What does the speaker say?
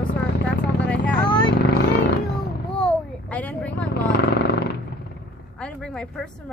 That's all that I had. I didn't bring my wallet. I didn't bring my purse or my